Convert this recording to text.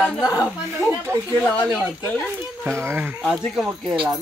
No, es que la va a levantar. Así como que la.